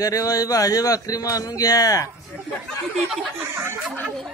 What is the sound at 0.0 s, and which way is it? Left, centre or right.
Speech, left.